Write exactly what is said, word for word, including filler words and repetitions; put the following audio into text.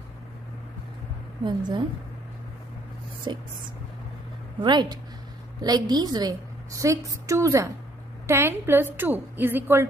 Ones are six, right? Like this way, six twos are ten plus two is equal.